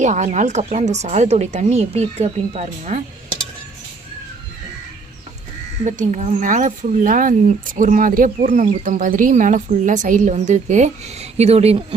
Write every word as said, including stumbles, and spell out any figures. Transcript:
ஆறு நாளுக்கு அப்புறம் அந்த சாதத்தோடைய தண்ணி எப்படி இருக்குது அப்படின்னு பாருங்கள். பார்த்தீங்களா, மேலே ஃபுல்லாக ஒரு மாதிரியாக பூர்ணம் புத்தம் மாதிரி மேலே ஃபுல்லாக சைடில் வந்திருக்கு. இதோடைய.